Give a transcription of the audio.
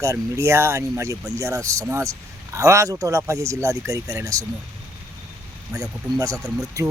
Media आणि माझे बंजारा समाज आवाज उठवला पाहिजे जिल्हाधिकारी कार्यालयासमोर. माझ्या कुटुंबाचा तर मृत्यू.